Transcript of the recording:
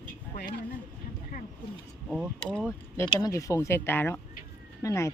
แขวนไว้นั่นข้างๆคุณ โอ้ โอ้ย เดี๋ยวแต่มันสิฟงใส่ตาเนาะ มันไหน